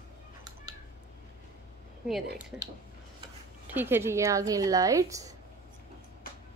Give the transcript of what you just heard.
ये देख लें। ठीक है जी, ये आ गई लाइट्स।